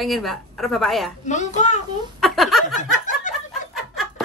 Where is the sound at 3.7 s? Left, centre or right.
Centre.